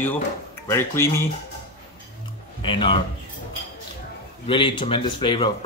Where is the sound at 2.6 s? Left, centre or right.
Centre.